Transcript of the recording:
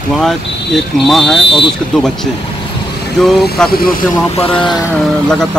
वहाँ एक माँ है और उसके दो बच्चे हैं जो काफ़ी दिनों से वहाँ पर लगातार।